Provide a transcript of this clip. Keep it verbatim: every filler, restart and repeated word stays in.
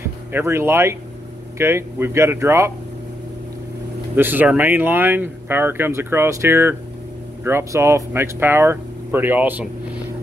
Every light, okay, we've got a drop. This is our main line. Power comes across here, drops off, makes power. Pretty awesome.